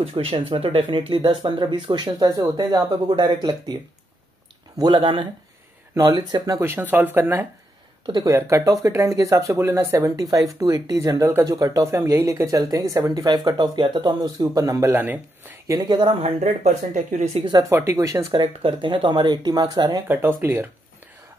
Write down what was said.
कुछ क्वेश्चंस में तो डेफिनेटली 10, 15, 20 क्वेश्चंस तो ऐसे होते हैं जहां पर वो डायरेक्ट लगती है, वो लगाना है। नॉलेज से अपना क्वेश्चन सॉल्व करना है। तो देखो यार, कट ऑफ के ट्रेंड के हिसाब से बोले ना 75 to 80 general का जो कट ऑफ है, हम यही लेकर चलते हैं कि 75 कट ऑफ गया था तो हमें उसके ऊपर नंबर लाने हैं। यानी कि अगर हम 100% एक्यूरेसी के साथ 40 क्वेश्चंस करेक्ट करते हैं तो हमारे 80 मार्क्स आ रहे हैं, cut off clear.